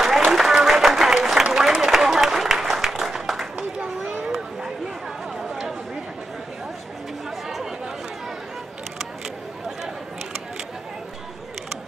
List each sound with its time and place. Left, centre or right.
0.3 s a sound: centre
1.2 s applause: centre
3.5 s a sound: centre
4.2 s run: centre
5.5 s chatter: centre
7.2 s chatter: centre